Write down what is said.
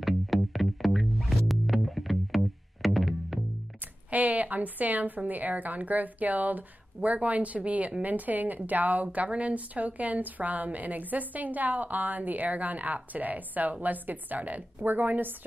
Hey, I'm Sam from the Aragon Growth Guild. We're going to be minting DAO governance tokens from an existing DAO on the Aragon app today. So let's get started. We're going to